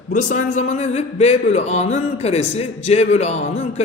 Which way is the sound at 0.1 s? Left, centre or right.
Left.